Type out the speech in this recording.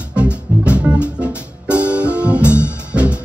(no speech)